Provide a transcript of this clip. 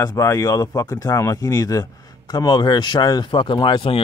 By you all the fucking time like he needs to come over here and shine his fucking lights on your.